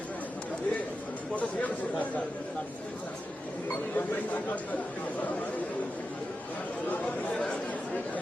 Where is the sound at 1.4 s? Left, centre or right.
Left.